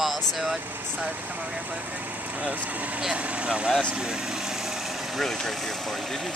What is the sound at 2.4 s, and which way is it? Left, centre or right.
Speech, right.